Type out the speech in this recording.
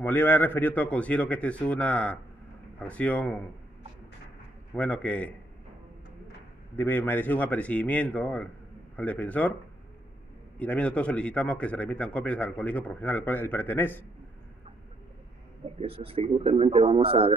Como le iba a referir, todo considero que esta es una acción, bueno, que debe merecer un apercibimiento al defensor. Y también nosotros solicitamos que se remitan copias al colegio profesional al cual él pertenece. Eso sí, justamente vamos a